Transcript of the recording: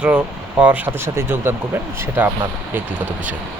পাওয়ার সাথে সাথে যোগদান করবেন সেটা আপনার ব্যক্তিগত বিষয়।